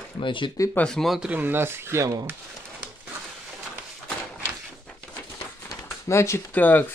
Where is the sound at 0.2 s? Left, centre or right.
Left.